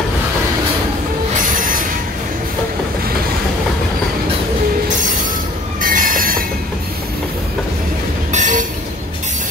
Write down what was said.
(no speech)